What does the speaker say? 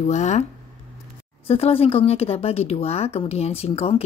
Dua. Setelah singkongnya kita bagi dua, kemudian singkong